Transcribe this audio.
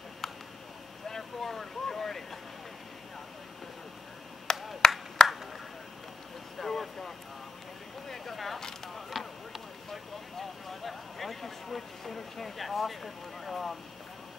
Center forward with Jordy. Good work, Why don't you switch, interchange Austin with